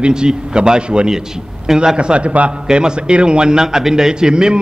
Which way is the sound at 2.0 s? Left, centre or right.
Right.